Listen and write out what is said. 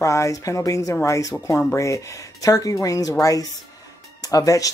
Fries, pinto beans and rice with cornbread, turkey rings, rice, a vegetable.